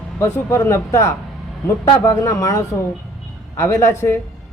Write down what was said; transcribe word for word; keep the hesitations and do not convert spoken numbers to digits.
પશુ પર નભતા મોટા ભાગના માણસો આવેલા છે.